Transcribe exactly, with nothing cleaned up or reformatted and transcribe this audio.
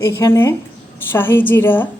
এখানে শাহি জিরা।